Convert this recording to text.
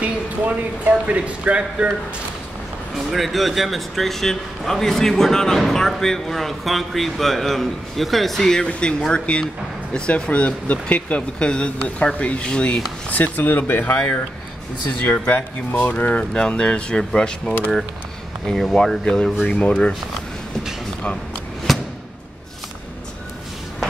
20 carpet extractor. I'm gonna do a demonstration. Obviously we're not on carpet, we're on concrete, but you'll kind of see everything working except for the pickup, because the carpet usually sits a little bit higher. This is your vacuum motor, down there's your brush motor and your water delivery motor and pump.